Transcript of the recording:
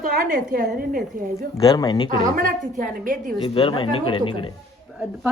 તો આને થયા, એને થયા જો. ઘરમાં નીકળે. હમણાંથી થયા ને 2 દિવસ. એ ઘરમાં નીકળે નીકળે.